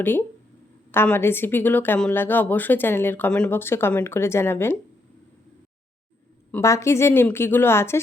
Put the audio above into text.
তা আমার রেসিপিগুলো কেমন লাগে অবশ্যই চ্যানেলের কমেন্ট বক্সে কমেন্ট করে জানাবেন। বাকি যে নিমকিগুলো আছে।